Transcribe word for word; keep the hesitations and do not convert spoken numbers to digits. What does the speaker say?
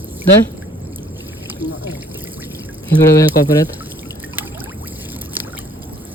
नाही, इकडे या कोपऱ्यात.